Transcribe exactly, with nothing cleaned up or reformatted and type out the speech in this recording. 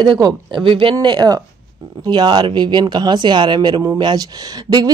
देखो विवियन ने, यार विवियन कहाँ से आ रहा है मेरे मुंह में आज। दिग्विजय।